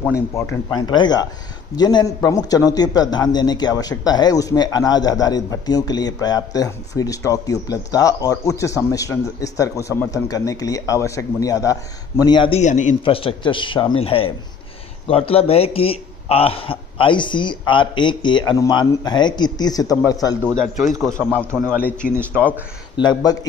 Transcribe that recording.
Important point रहेगा। जिन प्रमुख चुनौतियों पर ध्यान देने की आवश्यकता है उसमें अनाज आधारित भट्टियों के लिए पर्याप्त फीड स्टॉक की उपलब्धता और उच्च सम्मिश्रण स्तर को समर्थन करने के लिए आवश्यक बुनियादी यानी इंफ्रास्ट्रक्चर शामिल है। गौरतलब है कि ICRA के अनुमान है कि 30 सितंबर साल 2024 को समाप्त होने वाले चीनी स्टॉक लगभग।